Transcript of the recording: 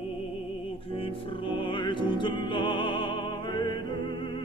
In Freud und Leiden.